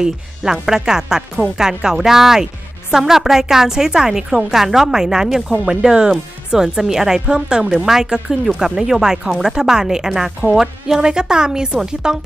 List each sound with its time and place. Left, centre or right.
0.0 s a woman's voice: centre
7.7 s a woman's voice: centre